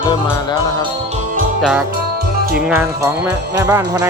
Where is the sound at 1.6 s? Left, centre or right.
Centre.